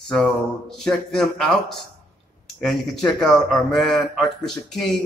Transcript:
So check them out. And you can check out our man, Archbishop King.